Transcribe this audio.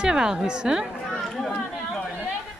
Ja, wel goed, hè?